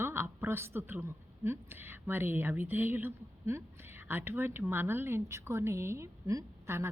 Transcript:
అప్రస్తుతులము, మరి అవిధేయులము. అటువంటి మనల్ని ఎంచుకొని తన